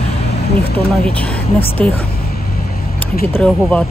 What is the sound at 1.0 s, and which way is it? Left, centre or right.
Speech, centre.